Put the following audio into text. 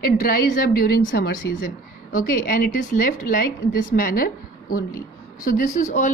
It dries up during summer season. Okay, and it is left like this manner only. So this is all.